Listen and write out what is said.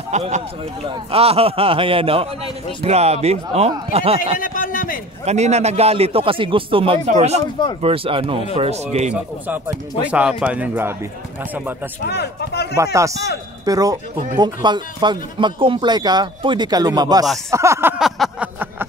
Welcome to my vlog. Ah, ayan oh. Grabe. Oh. Ilan na foul namin? Kanina nagalit to kasi gusto mag first game. Usapan yun. Usapan yung grabe. Nasa batas, di ba? Batas. Pero kung pag mag-comply ka, pwede ka lumabas.